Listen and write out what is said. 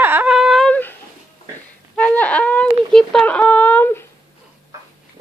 Om. Halo Om, Gigi Pang Om.